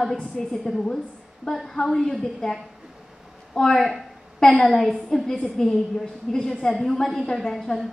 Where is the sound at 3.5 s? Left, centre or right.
Centre.